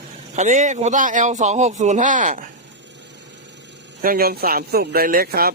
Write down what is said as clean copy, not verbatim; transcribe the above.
คันนี้คูโบต้า L 2605เครื่องยนต์3สูบ direct ครับ